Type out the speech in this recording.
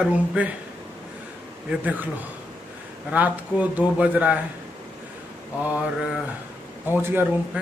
Room पे ये देख लो, रात को 2 बज रहा है और पहुंच गया रूम पे।